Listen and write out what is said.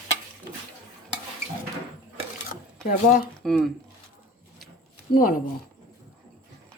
แซ่บบ่ อืม นัวหรอบ่?